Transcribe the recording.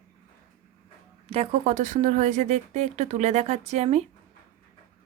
দেখো কত সুন্দর হয়েছে দেখতে, একটু তুলে দেখাচ্ছি আমি।